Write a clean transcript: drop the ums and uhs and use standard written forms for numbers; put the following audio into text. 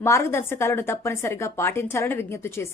మార్గదర్శకాలను తప్పనిసరిగా పాటించాలని విజ్ఞప్తి చేశారు.